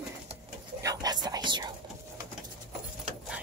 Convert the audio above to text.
No, that's the ice rope.